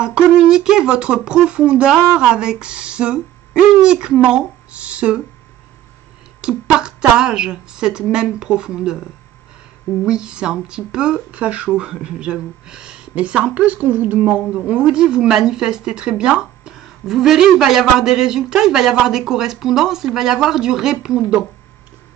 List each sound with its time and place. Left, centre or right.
0.0 s speech: centre
6.4 s speech: centre
10.0 s speech: centre